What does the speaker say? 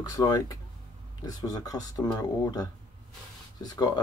Looks like this was a customer order. It's got